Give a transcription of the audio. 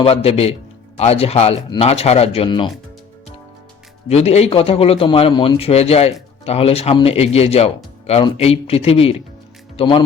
দেবে আজ হাল না ছাড়ার জন্য। যদি এই কথাগুলো তোমার মন ছুঁয়ে যায়, তাহলে সামনে এগিয়ে যাও, কারণ এই পৃথিবীর তোমার।